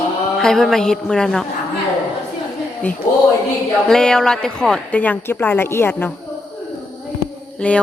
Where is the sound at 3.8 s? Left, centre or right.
Centre.